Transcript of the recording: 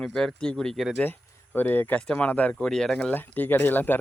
பேர் டீ குடிக்கிறது ஒரு கஷ்டமானதாக இருக்கக்கூடிய இடங்கள்ல டீ கடையெல்லாம்.